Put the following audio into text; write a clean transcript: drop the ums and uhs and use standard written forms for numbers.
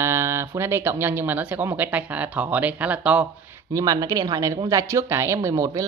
Full HD cộng nha, nhưng mà nó sẽ có một cái tay thỏ ở đây khá là to. Nhưng mà cái điện thoại này nó cũng ra trước cả S11 với.